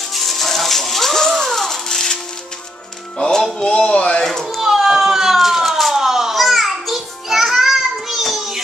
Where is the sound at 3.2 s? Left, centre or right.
Centre.